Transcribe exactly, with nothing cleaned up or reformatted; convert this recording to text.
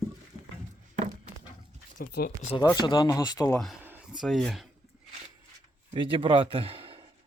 Тобто задача даного стола — це є відібрати.